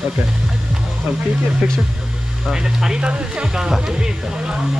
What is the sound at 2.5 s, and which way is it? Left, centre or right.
Speech, centre.